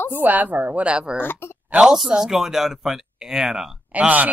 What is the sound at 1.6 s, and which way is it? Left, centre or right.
Speech, centre.